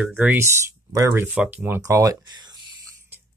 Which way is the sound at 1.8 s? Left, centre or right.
Right.